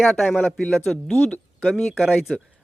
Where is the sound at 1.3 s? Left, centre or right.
Left.